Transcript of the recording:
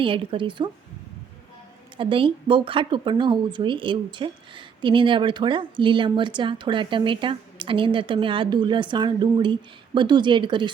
Add કરીશું. આ દહીં બહુ ખાટું પણ ન હોવું જોઈએ એવું છે. તેની અંદર આપણે થોડા લીલા મરચાં, થોડા ટમેટાં, આની અંદર તમે આદું, લસણ, ડુંગળી બધું જ એડ કરી.